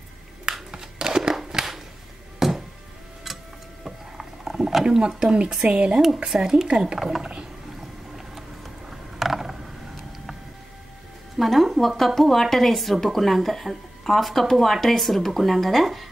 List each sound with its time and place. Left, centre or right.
0.5 s a sound: right
1.5 s a sound: centre
2.4 s music: centre
3.8 s a sound: centre
5.0 s speech: right
5.6 s speech: right
7.0 s speech: centre
8.9 s mechanisms: centre
11.3 s a woman's voice: centre